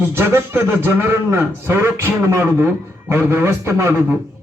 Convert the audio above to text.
ಈ ಜಗತ್ತದ ಜನರನ್ನ ಸಂರಕ್ಷಣೆ ಮಾಡುದು, ಅವ್ರ ವ್ಯವಸ್ಥೆ ಮಾಡುದು.